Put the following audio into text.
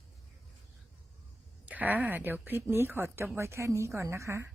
ค่ะ เดี๋ยวคลิปนี้ขอจบไว้แค่นี้ก่อนนะคะ